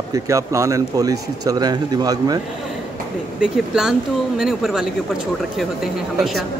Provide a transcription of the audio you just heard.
आपके क्या plan and policy चल रहे हैं दिमाग में? देखिए, प्लान तो मैंने ऊपर वाले के ऊपर छोड़ रखे होते हैं हमेशा।